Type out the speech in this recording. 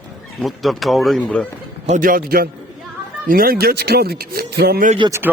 Mutlaka uğrayın buraya. Hadi hadi gel. İnan geç kaldık. Tramvaya geç kaldık.